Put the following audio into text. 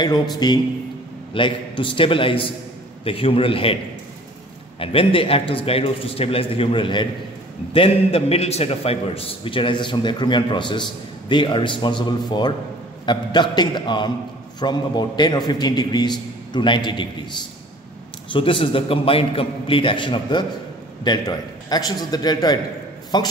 Ropes being like to stabilize the humeral head. And when they act as guide ropes to stabilize the humeral head, then the middle set of fibers, which arises from the acromion process, they are responsible for abducting the arm from about 10 or 15 degrees to 90 degrees. So this is the combined complete action of the deltoid. Actions of the deltoid.